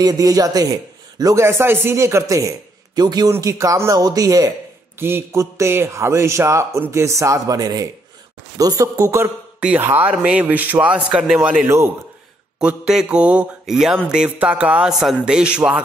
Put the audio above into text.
दिए जाते हैं। लोग ऐसा इसीलिए करते हैं क्योंकि उनकी कामना होती है कि कुत्ते हमेशा उनके साथ बने रहे। दोस्तों, कुकुर तिहार में विश्वास करने वाले लोग कुत्ते को यम देवता का संदेशवाहक।